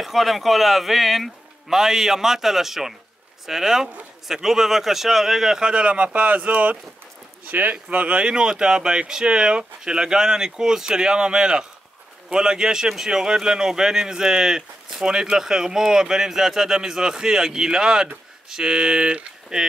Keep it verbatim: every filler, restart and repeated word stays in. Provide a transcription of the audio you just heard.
קודם כל להבין מהי ימת הלשון, בסדר? תסתכלו בבקשה רגע אחד על המפה הזאת, שכבר ראינו אותה בהקשר של אגן הניקוז של ים המלח. כל הגשם שיורד לנו, בין אם זה צפונית לחרמון, בין אם זה הצד המזרחי, הגלעד, ש...